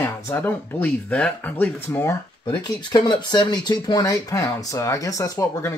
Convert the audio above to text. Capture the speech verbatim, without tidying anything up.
I don't believe that. I believe it's more. But it keeps coming up seventy-two point eight pounds, so I guess that's what we're gonna